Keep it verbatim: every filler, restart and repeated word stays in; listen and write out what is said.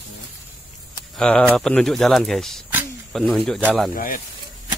Uh, penunjuk jalan guys, penunjuk jalan. Guide.